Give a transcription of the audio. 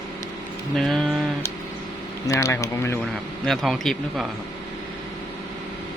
เนื้ออะไรผมก็ไม่รู้นะครับ เนื้อทองทิพย์หรือเปล่าครับ